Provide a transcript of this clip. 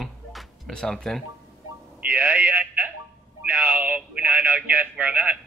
Or something. Yeah. Now guess where I'm at.